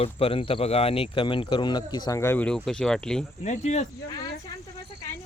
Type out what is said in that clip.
शेवटपर्यंत बघा आणि कमेंट करून नक्की सांगा व्हिडिओ कशी वाटली. शांत बसा काय.